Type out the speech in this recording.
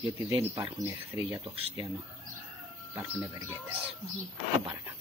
Διότι δεν υπάρχουν εχθροί για το χριστιανό. Υπάρχουν ευεργέτες. Πάμε παρακάτω.